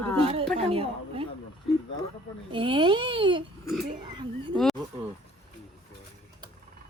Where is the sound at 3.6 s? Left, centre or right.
Centre.